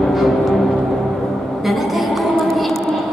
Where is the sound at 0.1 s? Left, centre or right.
Centre.